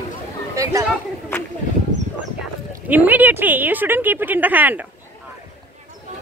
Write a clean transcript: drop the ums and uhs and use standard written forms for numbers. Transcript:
Immediately, you shouldn't keep it in the hand.